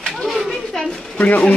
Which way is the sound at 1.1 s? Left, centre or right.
Left.